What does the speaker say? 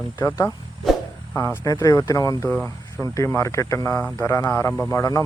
ಅಂತ ಹೇಳ್ತಾ ಸ್ನೇಹಿತರೆ, ಇವತ್ತಿನ ಒಂದು ಶುಂಠಿ ಮಾರ್ಕೆಟನ್ನು ದರನ ಆರಂಭ ಮಾಡೋಣ.